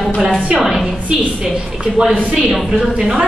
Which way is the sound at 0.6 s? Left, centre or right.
Centre.